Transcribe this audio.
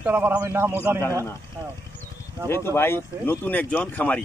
আবার আমি নামও জানি না। যেহেতু ভাই নতুন একজন খামারি।